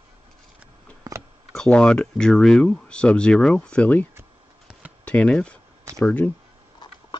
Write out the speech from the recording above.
Claude Giroux, Sub-Zero, Philly. Tanev, Spurgeon.